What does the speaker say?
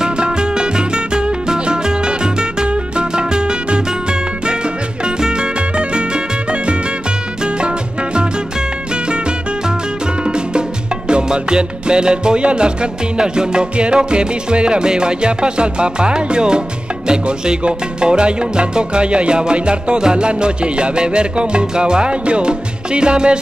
Yo más bien me les voy a las cantinas, yo no quiero que mi suegra me vaya a pasar papayo. Me consigo por ahí una tocaya y a bailar toda la noche y a beber como un caballo. Si la